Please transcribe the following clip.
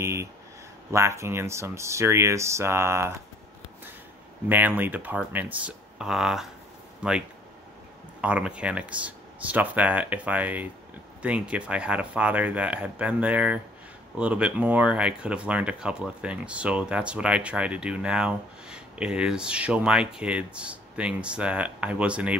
Lacking in some serious manly departments, like auto mechanics, stuff that if I had a father that had been there a little bit more, I could have learned a couple of things. So that's what I try to do now, is show my kids things that I wasn't able.